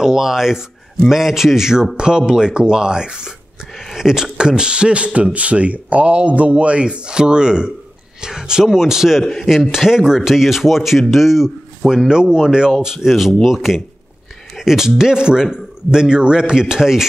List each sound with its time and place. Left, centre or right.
0.0 s speech: centre
9.2 s speech: centre
9.5 s speech: centre
12.1 s speech: centre